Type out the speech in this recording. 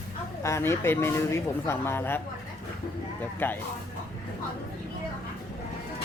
อันนี้เป็นเมนูที่ผมสั่งมานะครับ เดี๋ยวไก่